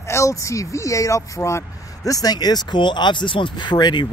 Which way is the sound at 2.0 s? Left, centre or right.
Left.